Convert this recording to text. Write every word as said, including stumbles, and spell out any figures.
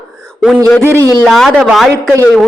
உன் எதிரி இல்லாத வாழ்க்கையை.